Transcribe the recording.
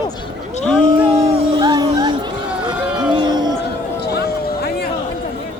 아니야.